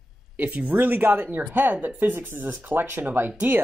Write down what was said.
If you've really got it in your head that physics is this collection of ideas,